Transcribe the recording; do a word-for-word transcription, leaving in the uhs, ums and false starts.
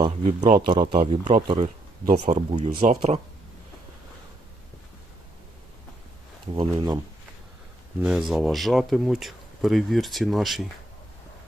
Вібратора та вібратори дофарбую завтра. Вони нам не заважатимуть перевірці нашій.